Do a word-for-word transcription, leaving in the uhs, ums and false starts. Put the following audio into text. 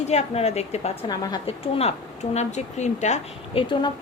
যে আপনারা দেখতে পাচ্ছেন আমার হাতে tone up, tone up যে ক্রিমটা, এই টোন আপ।